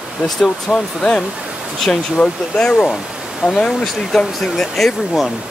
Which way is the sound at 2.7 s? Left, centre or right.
Centre.